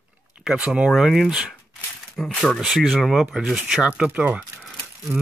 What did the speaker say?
Got some more onions. I'm starting to season them up. I just chopped up the